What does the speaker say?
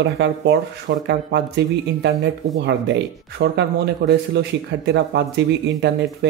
রাখার পর সরকার 5 GB internet উপহার দেয়। সরকার মনে করেছিল শিক্ষার্থীরা 5 জিবি ইন্টারনেট পেয়ে।